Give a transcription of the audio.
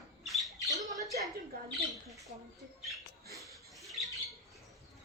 তোকে মনে হচ্ছে একজন গালি দেবে কমেন্টে।